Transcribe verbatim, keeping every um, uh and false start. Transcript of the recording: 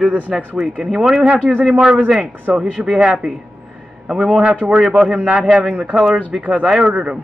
Do this next week, and he won't even have to use any more of his ink, so he should be happy. And we won't have to worry about him not having the colors because I ordered them.